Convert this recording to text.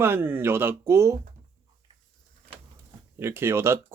만 여닫고 이렇게 여닫고.